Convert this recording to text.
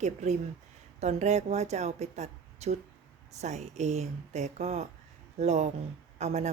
ก็บริม ตอนแรกว่าจะเอาไปตัดชุดใส่เอง แต่ก็ลองเอามานำ